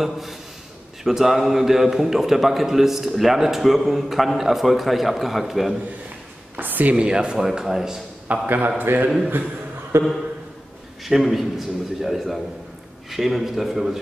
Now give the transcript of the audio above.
Ich würde sagen, der Punkt auf der Bucketlist, lerne twerken, kann erfolgreich abgehakt werden. Semi-erfolgreich abgehakt werden. Ich schäme mich ein bisschen, muss ich ehrlich sagen. Ich schäme mich dafür, was ich